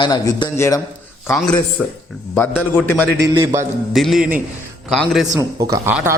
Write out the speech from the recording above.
ఆయన యుద్ధం చేయడం, కాంగ్రెస్ బద్దలు కొట్టి మరి ఢిల్లీని కాంగ్రెస్ను ఒక ఆట.